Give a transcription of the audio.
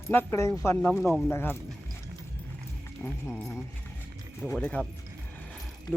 นักเลงฟันน้ำนมนะครับ อื้อหือ ดูดิครับ